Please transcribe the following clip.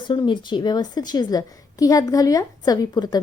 लसूण मिरची व्यवस्थित शिजलं की ह्यात घालूया चवीपुरतं.